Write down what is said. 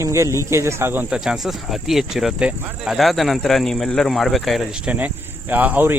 ನಿಮಗೆ ಲೀಕೇಜಸ್ ಆಗುವಂಥ ಚಾನ್ಸಸ್ ಅತಿ ಹೆಚ್ಚಿರುತ್ತೆ. ಅದಾದ ನಂತರ ನೀವೆಲ್ಲರೂ ಮಾಡಬೇಕಾಗಿರೋದು ಇಷ್ಟೇ. ಅವರು.